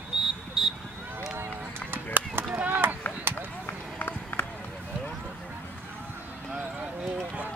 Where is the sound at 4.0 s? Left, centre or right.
Left.